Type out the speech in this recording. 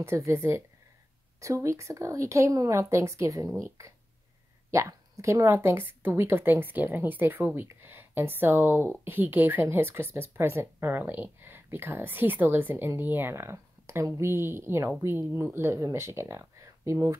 To visit 2 weeks ago. He came around Thanksgiving week. Yeah, he came around the week of Thanksgiving. He stayed for a week. And so he gave him his Christmas present early because he still lives in Indiana. And we live in Michigan now. We moved.